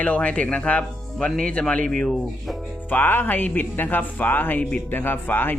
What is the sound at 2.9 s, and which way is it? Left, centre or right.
Speech, left.